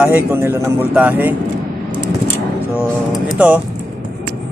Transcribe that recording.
Kung ilan ang voltahe. So, ito.